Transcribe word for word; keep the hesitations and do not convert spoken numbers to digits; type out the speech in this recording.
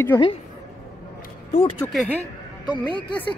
जो है टूट चुके हैं, तो मैं कैसे।